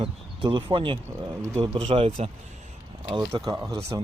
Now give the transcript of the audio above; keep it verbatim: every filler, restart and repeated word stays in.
На телефоні е, відображається, але така агресивна.